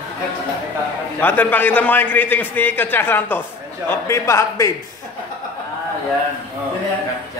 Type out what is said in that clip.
Father, pakita mo yung greetings ni Katya Santos of Viva Hot Babes. Ah, yan. Oh. Katya.